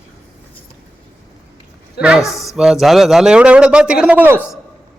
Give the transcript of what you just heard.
बस बस, झालं झालं, एवढं एवढं बस, तिकडे नको जाऊस.